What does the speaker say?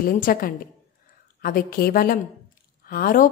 చలించకండి. అవి కేవలం.